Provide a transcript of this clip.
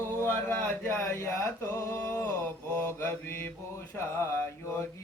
ವರ ಜಯತೋ ಭೋಗ ವಿಭೂಷ ಯೋಗಿ.